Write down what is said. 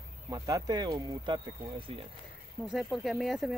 Matate o mutate, como decían. No sé, porque a mí ya se me